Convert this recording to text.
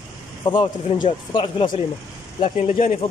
فضاوة الفلنجات، فطلعت كلها سليمة. لكن اللي جاني.